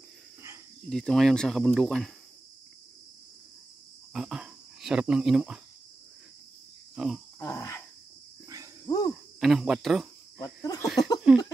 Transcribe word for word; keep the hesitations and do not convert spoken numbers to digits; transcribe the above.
Dito ngayon sa kabundukan. Ah, ah, sarap ng inom ah. Oo. Ah. Woo. Ano, kwatro? Quatro.